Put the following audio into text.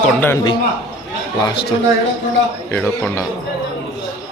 కొండ అండి, లాస్ట్ ఏడో కొండ.